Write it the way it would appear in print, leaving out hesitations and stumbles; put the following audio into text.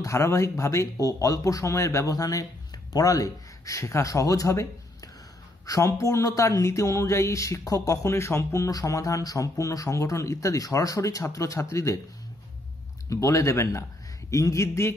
ধারাবাহিকভাবে ও অল্প সময়ের ব্যবধানে পড়ালে শেখা সহজ হবে। সম্পূর্ণতার নীতি অনুযায়ী শিক্ষক কখনোই সম্পূর্ণ সমাধান, সম্পূর্ণ সংগঠন ইত্যাদি সরাসরি ছাত্রছাত্রীদের বলে দেবেন না। ইঙ্গিত দিয়ে।